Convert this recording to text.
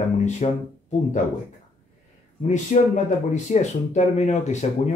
La munición punta hueca. Munición mata policía es un término que se acuñó